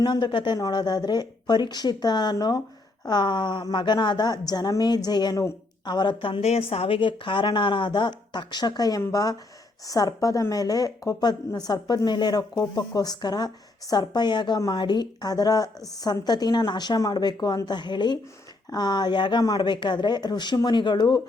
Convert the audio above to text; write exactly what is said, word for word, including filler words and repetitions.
ಇನ್ನೊಂದು ಕತೆ ನೋಡೋದಾದರೆ, ಪರೀಕ್ಷಿತನು ಮಗನಾದ ಜನಮೇಜಯನು ಅವರ ತಂದೆಯ ಸಾವಿಗೆ ಕಾರಣನಾದ ತಕ್ಷಕ ಎಂಬ ಸರ್ಪದ ಮೇಲೆ ಕೋಪ ಸರ್ಪದ ಮೇಲೆ ಇರೋ ಕೋಪಕ್ಕೋಸ್ಕರ ಸರ್ಪಯಾಗ ಮಾಡಿ ಅದರ ಸಂತತಿನ ನಾಶ ಮಾಡಬೇಕು ಅಂತ ಹೇಳಿ ಯಾಗ ಮಾಡಬೇಕಾದ್ರೆ ಋಷಿಮುನಿಗಳು.